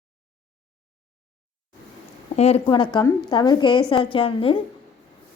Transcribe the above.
அனைவருக்கும் வணக்கம். தமிழ் கேஎஸ்ஆர் சேனலில்.